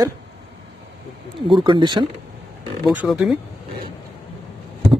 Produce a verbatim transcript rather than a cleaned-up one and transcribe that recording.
Good condition बघू शकता तुम्ही.